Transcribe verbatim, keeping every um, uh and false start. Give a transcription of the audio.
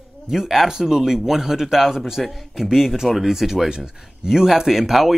You absolutely one hundred thousand percent can be in control of these situations. You have to empower